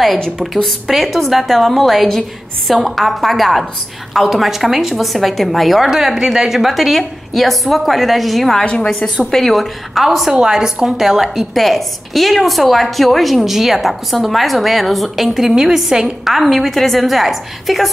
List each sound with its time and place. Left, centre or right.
0.8 s a woman's voice: centre
8.8 s a woman's voice: centre
9.3 s a woman's voice: centre
10.3 s a woman's voice: centre
11.2 s a woman's voice: centre